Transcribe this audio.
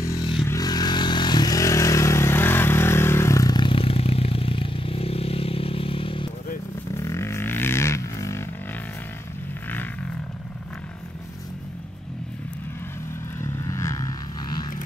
(no speech)